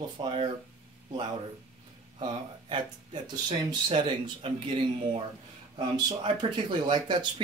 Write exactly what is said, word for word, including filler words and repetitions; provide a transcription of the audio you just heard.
Amplifier louder. Uh, at, at the same settings, I'm getting more. Um, so I particularly like that speaker.